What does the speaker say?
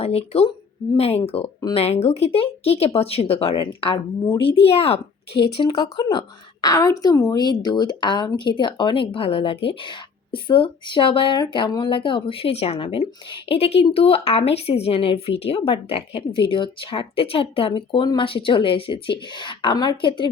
আলাইকুম। Mango, mango খেতে কে কে পছন্দ করেন? আর মুড়ি দিয়ে আম খেয়েছেন কখনো? আমার তো মুড়ি, দুধ, আম খেতে অনেক ভালো লাগে। সো সবাই আর কেমন লাগে অবশ্যই জানাবেন। এটা কিন্তু আমের সিজনের ভিডিও, বাট দেখেন ভিডিও ছাড়তে ছাড়তে আমি কোন মাসে চলে এসেছি। আমার ক্ষেত্রে।